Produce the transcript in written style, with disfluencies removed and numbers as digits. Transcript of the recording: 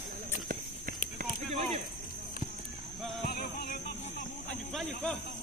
Pegou, pegou. Valeu, valeu, tá bom, tá bom. Vai, vai, corre.